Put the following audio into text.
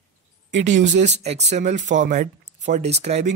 It uses XML format for describing